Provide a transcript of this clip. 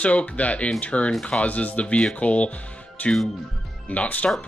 Soak that in turn causes the vehicle to not start.